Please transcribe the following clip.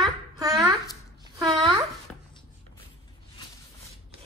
Ha? Ha?